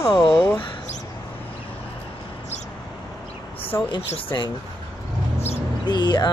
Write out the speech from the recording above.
So interesting. The